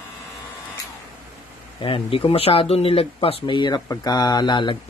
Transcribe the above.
Ayan, di ko masyado nilagpas, mahirap pagka lalagpas.